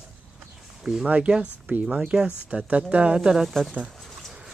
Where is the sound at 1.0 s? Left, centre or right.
Right.